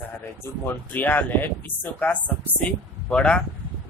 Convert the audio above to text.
शहर है। जो मॉन्ट्रियल है विश्व का सबसे बड़ा।